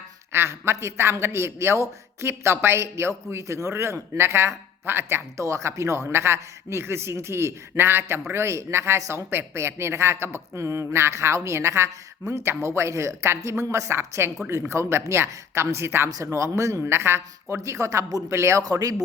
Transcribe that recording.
อ่ะมาติดตามกันอีกเดี๋ยวคลิปต่อไปเดี๋ยวคุยถึงเรื่องนะคะ พระอาจารย์ตัวค่ะพี่น้องนะคะ นี่คือสิ่งที่นะคะจำเลยนะคะ288เนี่ยนะคะกับบักหนาขาวเนี่ยนะคะ มึงจำเอาไว้เถอะการที่มึงมาสาปแช่งคนอื่นเขาแบบเนี้ยกรรมสิตามสนองมึงนะคะ คนที่เขาทำบุญไปแล้วเขาได้บุญ